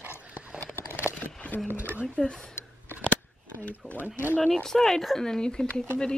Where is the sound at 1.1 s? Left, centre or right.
Left.